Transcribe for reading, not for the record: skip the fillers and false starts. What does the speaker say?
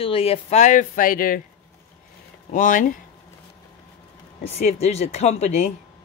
A firefighter one. Let's see if there's a company.